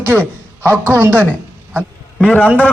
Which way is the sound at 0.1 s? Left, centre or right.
Centre.